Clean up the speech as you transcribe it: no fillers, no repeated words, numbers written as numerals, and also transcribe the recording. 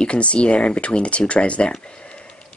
You can see there in between the two treads there.